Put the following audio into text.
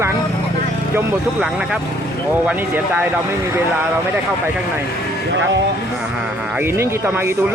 หลัง จมหมดทุกหลังนะครับ โอ้ วันนี้เสียใจเราไม่มีเวลา เราไม่ได้เข้าไปข้างในนะครับ Hari ni kito mari tolong.